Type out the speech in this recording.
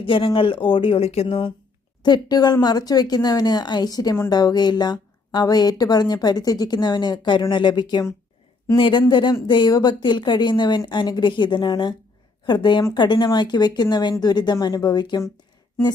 ജനങ്ങൾ ഓടിയൊളിക്കുന്നു. തെറ്റുകൾ മറച്ചുവെക്കുന്നവന് ഐശ്വര്യമുണ്ടാവുകയില്ല. അവ ഏറ്റുപറഞ്ഞ് പരിത്യജിക്കുന്നവന് കരുണ ലഭിക്കും. നിരന്തരം ദൈവഭക്തിയിൽ കഴിയുന്നവൻ അനുഗ്രഹീതനാണ്. ഹൃദയം കഠിനമാക്കി വയ്ക്കുന്നവൻ ദുരിതം അനുഭവിക്കും.